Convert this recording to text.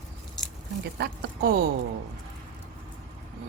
한 개 딱 뜯고.